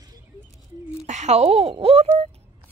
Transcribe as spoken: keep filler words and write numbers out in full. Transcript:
How watered?